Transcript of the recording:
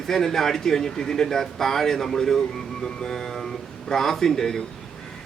ഡിസൈനെല്ലാം അടിച്ചു കഴിഞ്ഞിട്ട് ഇതിന്റെ എല്ലാം താഴെ നമ്മളൊരു ബ്രാസിന്റെ ഒരു